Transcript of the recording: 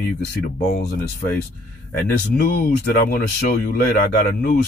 You can see the bones in his face. And this news that I'm going to show you later, I got a news.